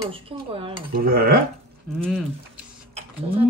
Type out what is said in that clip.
시킨 거야. 그래?